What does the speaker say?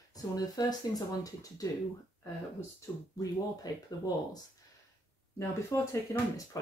So one of the first things I wanted to do was to re-wallpaper the walls. Now, before taking on this project,